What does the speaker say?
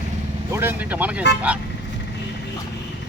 ఎవడేం తింటే మనకేంటి?